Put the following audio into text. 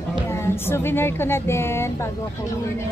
Yan, souvenir ko na din bago ako umuwi.